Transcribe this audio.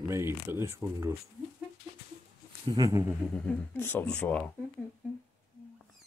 Me, but this one does. Sod's law.